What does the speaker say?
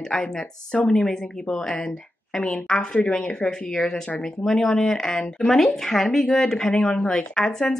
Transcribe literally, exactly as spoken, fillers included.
I met so many amazing people, and I mean, after doing it for a few years, I started making money on it, and the money can be good depending on like AdSense.